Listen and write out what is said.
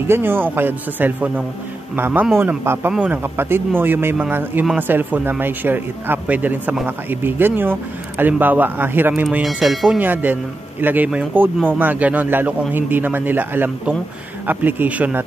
Nyo o kaya sa cellphone ng mama mo, ng papa mo, ng kapatid mo, yung mga cellphone na may SHAREit app, pwede rin sa mga kaibigan nyo. Halimbawa, hiramin mo yung cellphone niya, then ilagay mo yung code mo, mga ganon, lalo kung hindi naman nila alam tong application na.